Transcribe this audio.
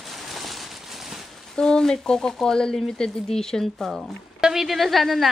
Ito, may Coca-Cola limited edition pa. Gamitin na sana.